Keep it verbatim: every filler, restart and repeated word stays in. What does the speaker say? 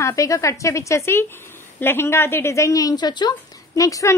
హ్యాపీగా కట్ చేపించేసి లెహెంగా అది design చేయించవచ్చు. Next one.